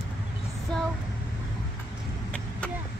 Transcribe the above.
So, yeah.